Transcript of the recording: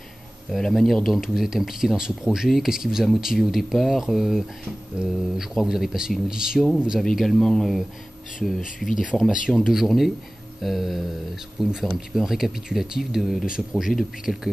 La manière dont vous êtes impliqué dans ce projet, qu'est-ce qui vous a motivé au départ? Je crois que vous avez passé une audition, vous avez également suivi des formations deux journées. Est-ce que vous pouvez nous faire un petit peu un récapitulatif de ce projet depuis quelques